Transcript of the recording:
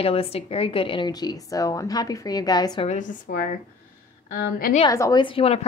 Idealistic, very good energy. So I'm happy for you guys, whoever this is for. And yeah, as always, if you want to